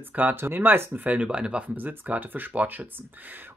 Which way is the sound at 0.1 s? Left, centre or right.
Right.